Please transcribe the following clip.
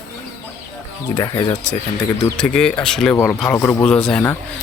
যে দেখাই যাচ্ছে এখান থেকে, দূর থেকে আসলে ভালো করে বোঝা যায় না।